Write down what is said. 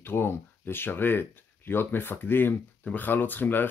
לתרום, לשרת, להיות מפקדים, אתם בכלל לא צריכים ללכת.